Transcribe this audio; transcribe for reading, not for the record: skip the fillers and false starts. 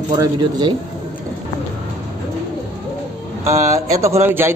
পরের ভিডিওতে যাই। আর এতক্ষণ আমি যাই।